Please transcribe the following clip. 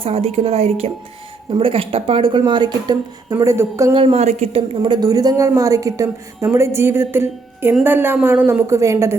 സാധിക്കുന്നതായിരിക്കും. നമ്മുടെ കഷ്ടപ്പാടുകൾ മാറിക്കിട്ടും, നമ്മുടെ ദുഃഖങ്ങൾ മാറിക്കിട്ടും, നമ്മുടെ ദുരിതങ്ങൾ മാറിക്കിട്ടും. നമ്മുടെ ജീവിതത്തിൽ എന്തെല്ലാമാണോ നമുക്ക് വേണ്ടത്.